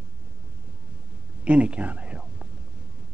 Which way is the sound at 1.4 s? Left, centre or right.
Right.